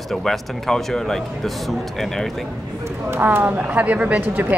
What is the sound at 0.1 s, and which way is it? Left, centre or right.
Speech, centre.